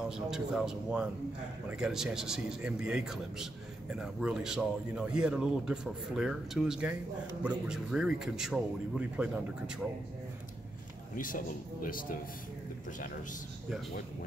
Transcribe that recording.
2001, when I got a chance to see his NBA clips, and I really saw, you know, he had a little different flair to his game, but it was very controlled. He really played under control. When you saw the list of the presenters, Yes. What